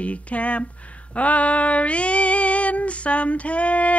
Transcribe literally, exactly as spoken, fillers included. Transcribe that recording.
Camp or in some tent.